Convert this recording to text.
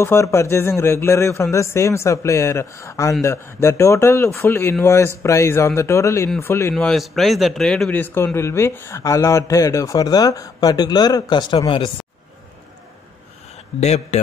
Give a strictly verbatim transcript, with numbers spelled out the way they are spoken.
For purchasing regularly from the same supplier, and the total full invoice price, on the total in full invoice price, the trade discount will be allotted for the particular customers. Debt.